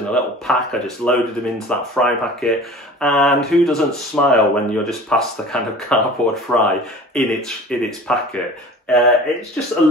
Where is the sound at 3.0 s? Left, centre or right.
Centre.